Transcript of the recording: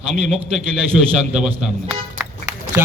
आम्ही मुक्त केल्याशिवाय शांत बसणार नाही.